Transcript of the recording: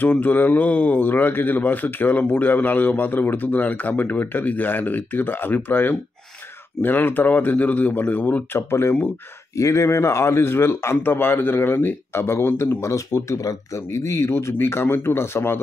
June జూలైలో 24 కేజీల box కేవలం 3.50 4 మాత్రమే పెడుతుందని ఆయన కామెంట్ పెట్టారు. ఇది ఆయన వ్యక్తిగత అభిప్రాయం. నెలల తర్వాత ఏం జరుగుతుంది మనం ఎవరూ చెప్పలేము. ఏదేమైనా all is well, అంత బాగానే జరగాలని ఆ భగవంతుని మనస్ఫూర్తి ప్రార్థిద్దాం. ఇది ఈరోజు మీ కామెంటు, నా సమాధానం.